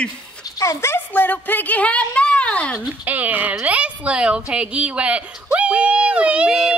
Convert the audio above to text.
And this little piggy had none. And this little piggy went wee, wee,